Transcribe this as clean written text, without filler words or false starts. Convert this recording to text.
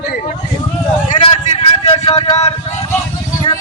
এনআরসির বিরুদ্ধে সরকার।